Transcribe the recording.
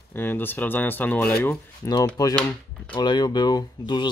Do sprawdzania stanu oleju. No, poziom oleju był dużo